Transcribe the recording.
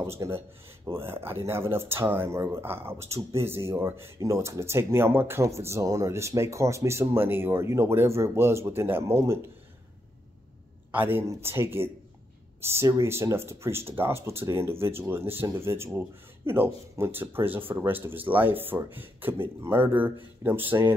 I didn't have enough time, or I was too busy, or, you know, it's going to take me out of my comfort zone, or this may cost me some money, or, you know, whatever it was within that moment. I didn't take it serious enough to preach the gospel to the individual. And this individual, you know, went to prison for the rest of his life for committing murder, you know what I'm saying?